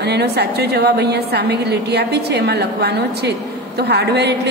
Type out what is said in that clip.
અને એનો સાચો જવાબ અહીંયા સામે લીટી આપી છે એમાં લખવાનો છે. તો હાર્ડવેર એટલે